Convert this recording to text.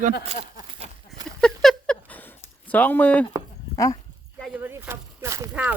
ก่อน สองมือ อ่ะ ยายจะมารีบกลับกินข้าว